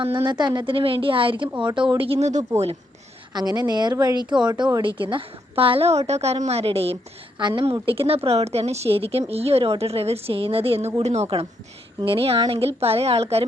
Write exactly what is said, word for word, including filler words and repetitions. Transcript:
അന്നന്നത്തെ അന്നത്തിന് വേണ്ടിയായിരിക്കും auto ഓടിക്കുന്നത് പോലും. അങ്ങനെ നേർവഴിക്ക് ഓട്ടോ ഓടിക്കുന്ന പല ഓട്ടോക്കാരന്മാരുടെയും അന്നം മുട്ടിക്കുന്ന പ്രവൃത്തിയാണ് ശരിക്കും ഈ ഒരു ഓട്ടോ ഡ്രൈവർ ചെയ്യുന്നത് എന്ന് കൂടി നോക്കണം. ഇങ്ങനെയാണെങ്കിൽ പല ആൾക്കാരും.